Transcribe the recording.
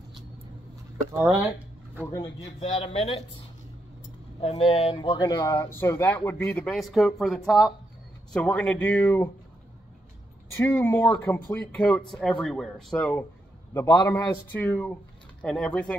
All right, we're gonna give that a minute, and then we're gonna, so that would be the base coat for the top. So we're gonna do two more complete coats everywhere. So the bottom has two, and everything.